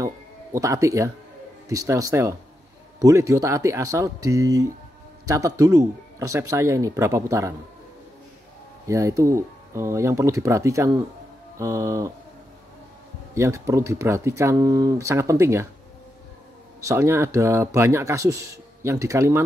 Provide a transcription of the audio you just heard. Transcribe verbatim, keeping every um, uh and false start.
Otak-atik ya, di setel-setel. Boleh diotak-atik asal dicatat dulu resep saya ini berapa putaran. Ya itu eh, yang perlu diperhatikan, eh, yang perlu diperhatikan sangat penting ya. Soalnya ada banyak kasus yang di Kalimantan.